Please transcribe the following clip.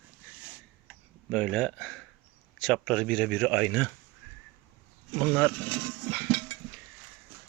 Böyle çapları birebir aynı. Bunlar.